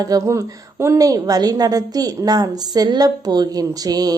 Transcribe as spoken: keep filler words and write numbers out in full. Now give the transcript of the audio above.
உன்னை வழிநடத்தி நான் செல்லப் போகின்றேன்.